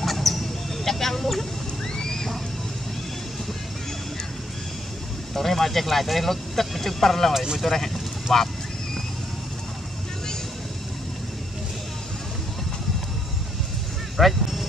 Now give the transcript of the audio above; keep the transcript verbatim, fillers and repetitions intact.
ចាប់យ៉ាងមួយតរេមកចេះខ្លាចតរេលុតទឹកមកជើងប៉ាល់ឡើយមួយតរេវ៉ាប់ Right.